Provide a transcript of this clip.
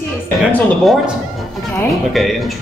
Hands on the board. Okay. Okay, in